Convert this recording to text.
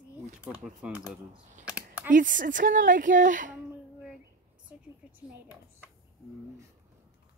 Which purple ferns are those? It's kind of like a When we were searching for tomatoes.